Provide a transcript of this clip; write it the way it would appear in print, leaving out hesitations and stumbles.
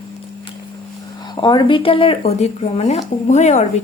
অরবিটালের অধিক্রমণে উভয়।